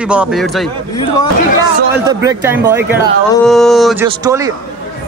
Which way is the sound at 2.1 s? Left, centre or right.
Centre.